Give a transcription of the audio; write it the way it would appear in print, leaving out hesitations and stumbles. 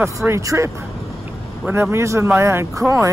A free trip when I'm using my own coin.